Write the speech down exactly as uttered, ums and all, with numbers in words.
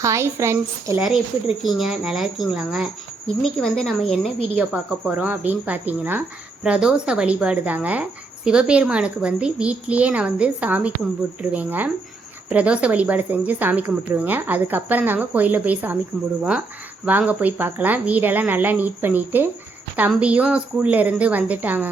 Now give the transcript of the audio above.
Hi friends, எல்லோரும் எப்படி இருக்கீங்க? நல்லா இருக்கீங்களாங்க? இன்றைக்கி வந்து நம்ம என்ன வீடியோ பார்க்க போகிறோம் அப்படின்னு பார்த்தீங்கன்னா, பிரதோஷ வழிபாடு தாங்க. சிவபெருமானுக்கு வந்து வீட்லேயே நான் வந்து சாமி கும்பிட்டுருவேங்க. பிரதோஷ வழிபாடு செஞ்சு சாமி கும்பிட்டுருவேங்க. அதுக்கப்புறம் தாங்க கோயிலில் போய் சாமி கும்பிடுவோம். வாங்க போய் பார்க்கலாம். வீடெல்லாம் நல்லா நீட் பண்ணிவிட்டு தம்பியும் ஸ்கூல்லேருந்து வந்துட்டாங்க.